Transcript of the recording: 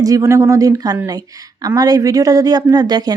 জীবনে কোনো দিন খান নাই। আমার এই ভিডিওটা যদি আপনারা দেখেন।